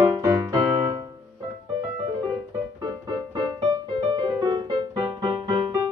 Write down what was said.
(no speech)